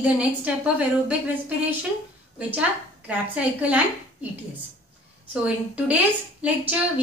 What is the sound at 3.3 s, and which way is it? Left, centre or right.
Speech, centre.